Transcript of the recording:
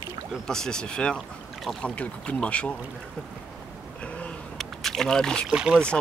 Ne pas se laisser faire, on va prendre quelques coups de mâchoire. Hein. On a l'habitude, on commence à